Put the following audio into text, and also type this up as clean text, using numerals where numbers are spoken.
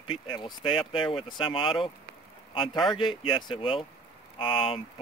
It will stay up there with the semi-auto. On target, yes, it will.